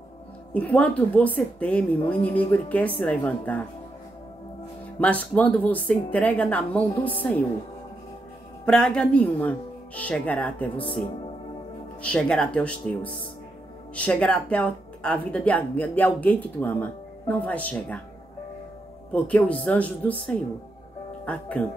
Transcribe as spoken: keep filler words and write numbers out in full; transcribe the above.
Enquanto você teme, irmão, o inimigo ele quer se levantar. Mas quando você entrega na mão do Senhor, praga nenhuma chegará até você. Chegará até os teus. Chegará até a vida de, de alguém que tu ama. Não vai chegar. Porque os anjos do Senhor acampam.